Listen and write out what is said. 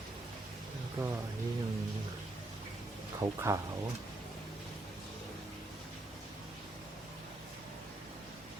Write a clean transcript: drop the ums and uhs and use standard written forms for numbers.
แล้วก็อันนี้ยัง ขาวๆ